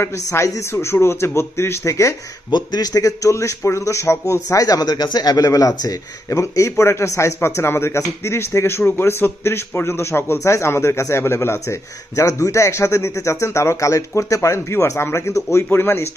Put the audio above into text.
সাইজই শুরু হচ্ছে 32 থেকে 40 পর্যন্ত সকল সাইজ আমাদের কাছে অ্যাভেলেবেল আছে। এবং এই প্রোডাক্টের সাইজ পাচ্ছেন আমাদের কাছে 30 থেকে শুরু করে 36 পর্যন্ত সকল সাইজ আমাদের কাছে অ্যাভেলেবেল আছে। যারা দুইটা একসাথে নিতে চাচ্ছেন তারাও কালেক্ট করতে পারেন। ভিউয়ার্স, আমরা কিন্তু ওই পরিমাণ